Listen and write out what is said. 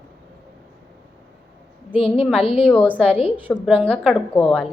దీన్ని మళ్ళీ ఓసారి శుభ్రంగా కడుక్కోవాలి.